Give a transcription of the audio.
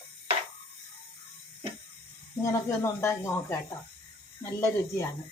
ഇങ്ങനൊക്കെ ഒന്ന് ഉണ്ടാക്കി നോക്കാം കേട്ടോ, നല്ല രുചിയാണ്.